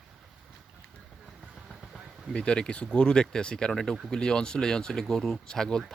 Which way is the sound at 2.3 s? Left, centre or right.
Centre.